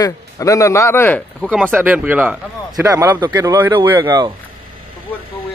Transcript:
Ada nak nak deh. Aku kan masak dia pergi lah. Sida malam tu ken dulu hidup we ngau.